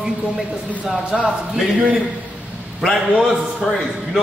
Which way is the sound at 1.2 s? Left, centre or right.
Right.